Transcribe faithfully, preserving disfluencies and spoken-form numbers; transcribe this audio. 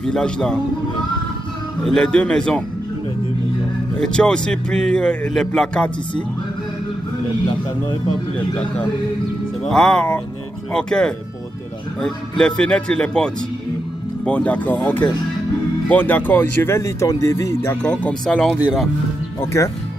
Village là. Et les deux maisons. Les deux maisons. Et tu as aussi pris euh, les placards ici? Les placards, non, il n'y a pas pris les placards. C'est Ah, les fenêtres, ok. Les portes là. Les fenêtres et les portes. Oui. Bon, d'accord, ok. Bon, d'accord, je vais lire ton devis, d'accord? Comme ça, là, on verra. Ok?